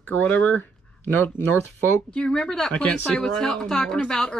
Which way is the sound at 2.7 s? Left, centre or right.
Left.